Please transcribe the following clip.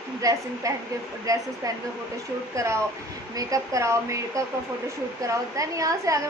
Dresses पहन के photoshoot कराओ, मेकअप कराओ, मेकअप का फ़ोटोशूट कराओ। Then यहाँ से आगे।